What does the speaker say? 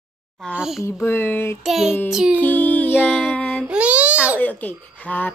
Happy birthday, Kian. Me. Oh, okay. Happy